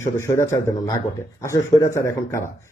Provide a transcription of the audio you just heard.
স্বৈরাচার যেন না ঘটে। আসলে স্বৈরাচার এখন কারা?